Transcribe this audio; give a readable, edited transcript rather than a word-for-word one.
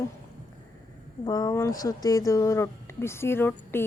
Wow ಅನಿಸುತ್ತೆ ಇದು. ರೊಟ್ಟಿ, ಬಿಸಿ ರೊಟ್ಟಿ.